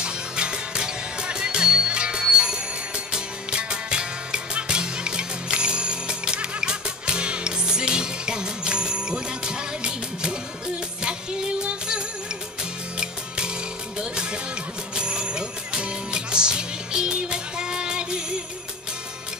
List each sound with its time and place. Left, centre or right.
0.0 s music: right
13.9 s music: right